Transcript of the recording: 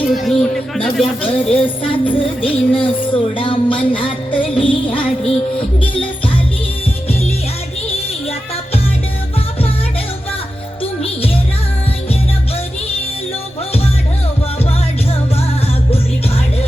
नव्या वरसाच दिन सोडा मनातली आढी. गेलं साली गेली आढी, आता पाडवा पाडवा. तुम्ही येरा येरा बरी, लोभ वाढवा वाढवा. गुढी.